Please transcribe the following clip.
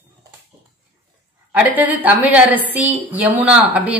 அடுத்தது தமிழரசி யமுனா.